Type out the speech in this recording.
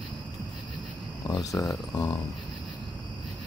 What's that?